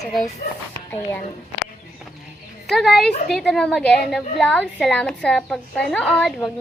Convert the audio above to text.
So guys, ayan. So guys, dito na mag-end the vlog. Salamat sa pagpanood. Huwag